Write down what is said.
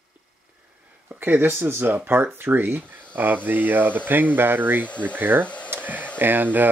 Okay, this is part 3 of the Ping battery repair, and